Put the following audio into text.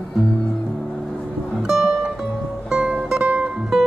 (no speech)